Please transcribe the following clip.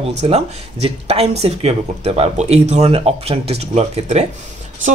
বলছিলাম যে time save কীভাবে করতে পারবো এই ধরনের অপশন টেস্টগুলোর ক্ষেত্রে। সো